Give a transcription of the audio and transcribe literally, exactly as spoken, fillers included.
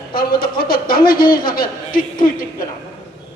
তার মধ্যে কত দামি জিনিস রাখেন, কিচ্ছুই টিকবে না।